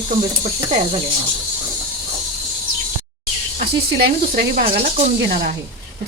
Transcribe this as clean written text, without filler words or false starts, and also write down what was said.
कमरेची पट्टी तयार झाली आहे. अशी शिलाई मी दुसऱ्याही भागाला करून घेणार आहे.